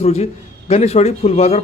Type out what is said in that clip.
रोजी गणेशवाडी फुलबाजार.